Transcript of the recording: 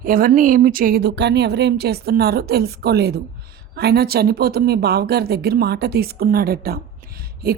ఎవరిని ఏమి చేయదు, కానీ ఎవరేం చేస్తున్నారో తెలుసుకోలేదు. ఆయన చనిపోతూ మీ బావగారి దగ్గర మాట తీసుకున్నాడట. ఈ